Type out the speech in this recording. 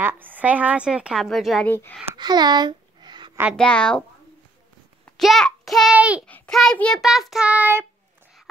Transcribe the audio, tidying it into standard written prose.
Say hi to the camera, Jenny. Hello. And now, Jet, Kate, time for your bath time.